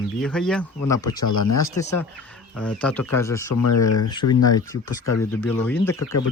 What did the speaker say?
Бігає, вона почала нестися. Тато каже, що він навіть пускав її до білого індика, каже,